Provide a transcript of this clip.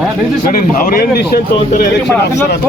ಅವ್ರು ಏನ್ ಡಿಸಿಷನ್ ತಗೊಂತಾರೆ ಎಲೆಕ್ಷನ್.